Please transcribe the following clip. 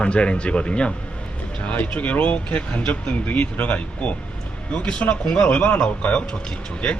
전자레인지거든요. 자, 이쪽에 이렇게 간접등 등이 들어가 있고, 여기 수납 공간 얼마나 나올까요? 저 뒤쪽에.